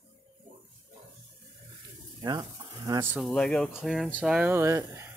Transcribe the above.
Yeah, that's the Lego clearance aisle at